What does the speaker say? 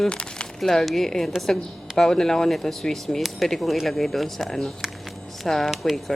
Lagi. Ayan. Tapos nagbaon na lang ako nitong Swiss Miss. Pwede kong ilagay doon sa ano, sa Quaker.